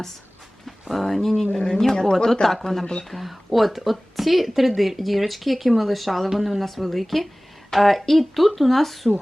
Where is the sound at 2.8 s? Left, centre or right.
Left.